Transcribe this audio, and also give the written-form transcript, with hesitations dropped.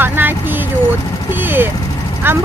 นาคีอยู่ที่อำ